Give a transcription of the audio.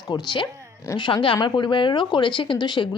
করছে, সঙ্গে আমার পরিবারেরও করেছে, কিন্তু সেগুলো।